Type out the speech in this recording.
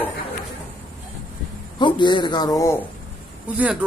ဟုတ်တယ်တကားတော့ဦးဇင်းက။